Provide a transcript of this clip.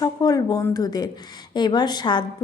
সকল বন্ধুদের। এবার স্বাদ।